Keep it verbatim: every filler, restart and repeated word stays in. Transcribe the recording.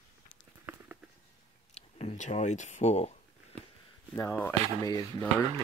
Uncharted four. Now, as you may have known,